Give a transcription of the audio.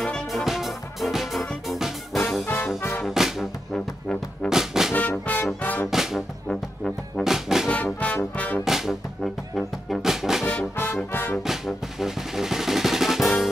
(no speech)